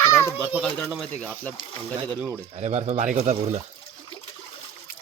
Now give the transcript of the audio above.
बर्फ काय मित्रांनो माहिती आहे का, आपल्या अंगाच्या गरमीमुळे. अरे बर्फ बारीक होता पूर्ण.